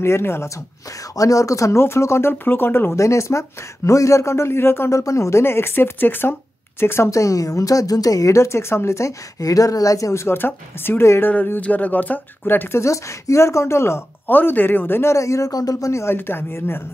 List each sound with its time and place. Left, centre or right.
0.0 s speech: left
1.1 s a woman's voice: left
1.8 s speech: left
2.3 s speech: left
3.0 s a woman's voice: left
4.9 s a woman's voice: left
5.4 s speech: left
7.1 s a woman's voice: left
11.6 s speech: left
12.7 s speech: left
14.3 s speech: left
15.1 s a woman's voice: left
16.2 s speech: left